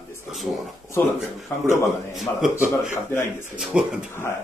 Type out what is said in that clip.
ですけど。そうなの。そうなんですよ。カントバがね、まだしばらく買ってないんですけど。そうなんだ。はい。